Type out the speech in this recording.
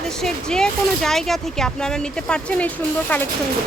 বাংলাদেশের যে কোনো জায়গা থেকে আপনারা নিতে পারছেন এই সুন্দর কালেকশনগুলো।